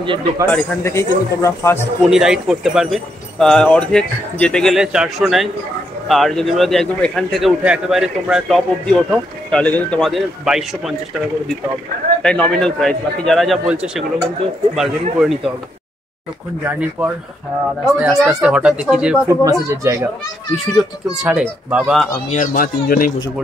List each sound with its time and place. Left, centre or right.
0.0 s speech: centre
0.5 s speech: centre
2.0 s a man's voice: centre
12.2 s a man's voice: centre
17.0 s a man's voice: centre
21.2 s a man's voice: centre
22.3 s speech: left